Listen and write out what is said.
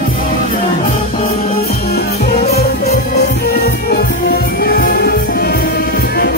(no speech)